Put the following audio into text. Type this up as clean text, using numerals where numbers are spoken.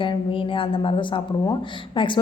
மீன் அந்த மாதிரி தான் சாப்பிடுவோம் மேக்ஸிமம்.